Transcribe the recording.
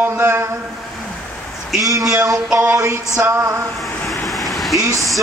W imię Ojca i Syna.